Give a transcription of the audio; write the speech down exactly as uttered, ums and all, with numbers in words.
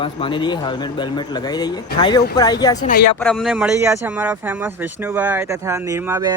બાંધી દઈએ, હેલ્મેટ બેલ્મેટ લગાવી દઈએ. હાઈવે ઉપર આવી ગયા છે ને અહીંયા પર અમને મળી ગયા છે અમારા ફેમસ વિષ્ણુભાઈ તથા નિર્માબેન.